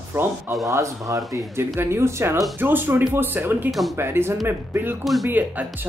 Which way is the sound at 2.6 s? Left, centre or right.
Right.